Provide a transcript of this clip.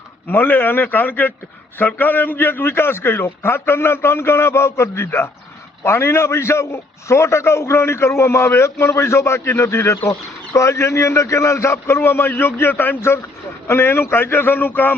મળે. અને કારણ કે સરકારે એમ કે વિકાસ કર્યો, ખાતરના 3 ગણા ભાવ કરી દીધા, પાણીના પૈસા 100% ઉઘરાણી કરવામાં આવે, એક પણ પૈસો બાકી નથી રહેતો. તો આજે એની અંદર કેનાલ સાફ કરવામાં યોગ્ય ટાઈમસર અને એનું કાયદેસરનું કામ.